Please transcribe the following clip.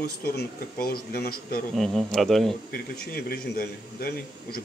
Сторону, как положено для наших дорог. Угу. А дальний? Вот, переключение ближний, дальний. Дальний уже.